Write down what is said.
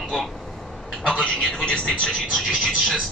O godzinie 23:33.